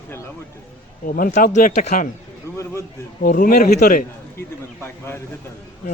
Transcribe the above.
ও মানে তাও দু একটা খান। ও রুমের ভিতরে।